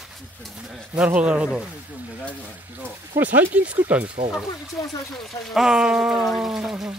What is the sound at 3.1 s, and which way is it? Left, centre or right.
Speech, right.